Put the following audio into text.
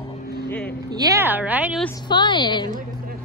Yeah, right? It was fun.